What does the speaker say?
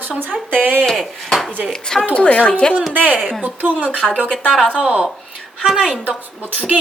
살 때 이제 3구예요, 이게? 3구인데 보통은 가격에 따라서 하나 뭐 두 개.